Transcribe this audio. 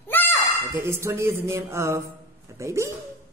No. Okay, is Tony the name of a baby?